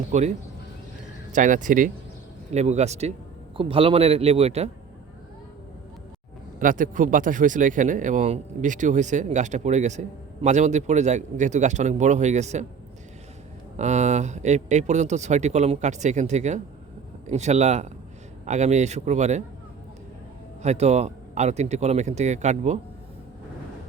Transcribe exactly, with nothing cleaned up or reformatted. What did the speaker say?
করি China three লেবু গাছটি খুব ভালো মানের লেবু এটা। রাতে খুব বাতাস হয়েছিল এখানে এবং বৃষ্টিও হয়েছে, গাছটা পড়ে গেছে। মাঝে মধ্যে পড়ে যায়, যেহেতু গাছটা অনেক বড় হয়ে গেছে। এই এই পর্যন্ত ছয়টি কলম কাটছে এখান থেকে। ইনশাল্লাহ আগামী শুক্রবারে হয়তো আরও তিনটি কলম এখান থেকে কাটবো।